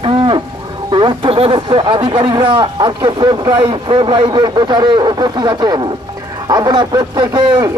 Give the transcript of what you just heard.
উচ্চ পদস্থ আধিকারিকরা আজকে save drive save লাইফের প্রচারে উপস্থিত আছেন। আপনারা প্রত্যেকেই।